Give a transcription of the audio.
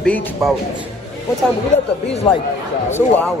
Beach boats. What time we left the beach? Like 2 hours.